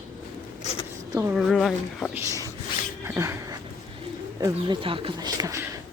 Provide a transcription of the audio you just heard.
Starlight. Evet arkadaşlar.